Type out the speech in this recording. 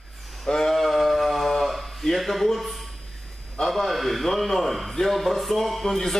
Якобуц Абаби 0-0. Сделал бросок, но не.